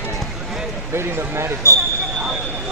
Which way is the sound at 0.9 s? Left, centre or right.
Right.